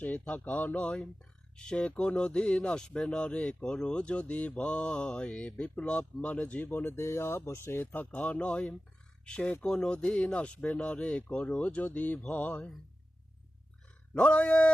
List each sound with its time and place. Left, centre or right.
0.0 s speech: left
8.1 s speech: centre
14.1 s speech: centre